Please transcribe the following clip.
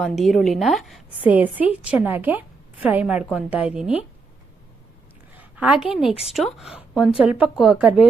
ಒಂದು ಈರುಳ್ಳಿನ ಸೇರಿಸಿ ಚೆನ್ನಾಗಿ ಫ್ರೈ ಮಾಡ್ಕೊತಾ ಇದ್ದೀನಿ. ಹಾಗೆ ನೆಕ್ಸ್ಟು ಒಂದು ಸ್ವಲ್ಪ ಕರಿಬೇವಿನ.